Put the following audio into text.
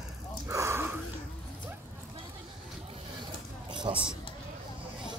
Krass.